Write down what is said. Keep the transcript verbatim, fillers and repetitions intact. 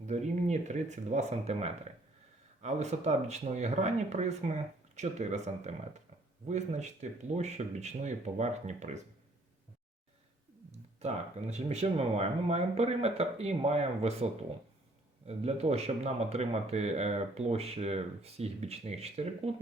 Дорівнює тридцять два сантиметри, а висота бічної грані призми чотири сантиметри. Визначити площу бічної поверхні призми. Так, значить, що ми маємо? Ми маємо периметр і маємо висоту. Для того, щоб нам отримати площі всіх бічних чотирикутників,